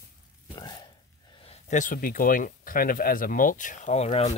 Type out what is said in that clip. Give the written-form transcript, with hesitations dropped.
This would be going kind of as a mulch all around.